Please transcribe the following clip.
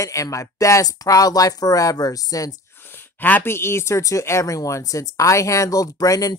And my best proud life forever. Since Happy Easter to everyone. Since I handled Brendan.